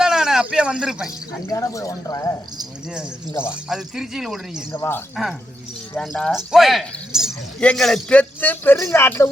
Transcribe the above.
நான் அப்பயே வந்திருப்பேன். அங்கான போய் ஒன்ற. இங்க வா. அது திருச்சியில் விடுறீங்க. இங்க வா. ஏண்டா? ஓய். எங்களை பெத்து பெருங்காட்டுல.